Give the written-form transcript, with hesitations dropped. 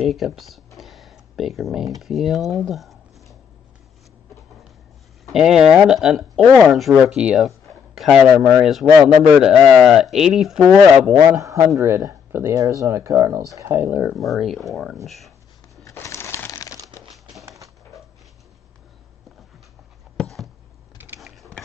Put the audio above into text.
Jacobs, Baker Mayfield. And an orange rookie of Kyler Murray as well, numbered 84 of 100 for the Arizona Cardinals. Kyler Murray orange.